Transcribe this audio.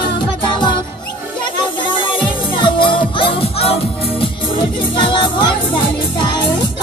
Потолок. Когда малинка оп, оп, оп, крутит головой, залетаю.